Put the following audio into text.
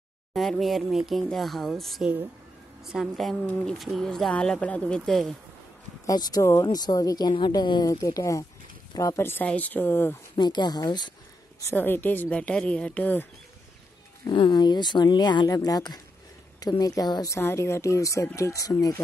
Here we are making the house. See, sometimes if you use the hollow block with the stone, so we cannot get a proper size to make a house. So it is better here to use only hollow block to make a house, or you have to use a bricks to make a